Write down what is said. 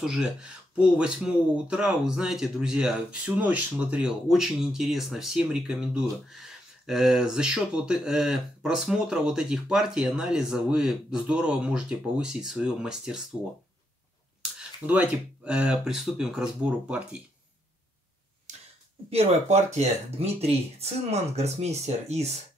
Уже 7:30 утра, вы знаете, друзья, всю ночь смотрел, очень интересно, всем рекомендую. За счет вот просмотра вот этих партий, анализа, вы здорово можете повысить свое мастерство. Ну, давайте приступим к разбору партий. Первая партия: Дмитрий Цинман, гроссмейстер из